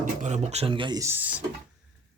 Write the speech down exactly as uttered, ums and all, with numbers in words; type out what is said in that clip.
Hindi pa nabuksan, guys.